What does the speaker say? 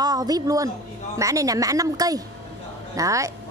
To VIP luôn. Mã này là mã 5 cây. Đấy.